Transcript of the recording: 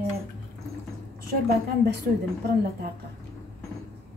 شۆرباکان بەسوودن، پڕن لە تاقە.